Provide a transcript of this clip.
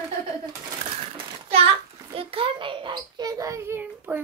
자, 이 카메라 찍으신 분.